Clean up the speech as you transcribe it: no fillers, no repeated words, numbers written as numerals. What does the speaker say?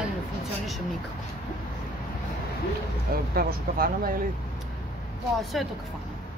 Ne funkcionišem nikako. Pevaš u kafanama ili? Pa, sve je to kafana.